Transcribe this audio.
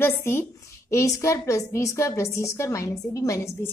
Plus c, a square plus b square plus c square minus a b minus b।